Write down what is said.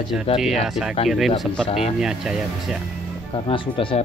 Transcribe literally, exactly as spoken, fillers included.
Jadi ya saya kirim seperti ini aja ya guys ya. Karena sudah saya.